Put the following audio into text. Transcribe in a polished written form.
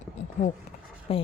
6 8